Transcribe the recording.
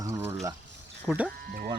रोडला. कुठं? भगवान.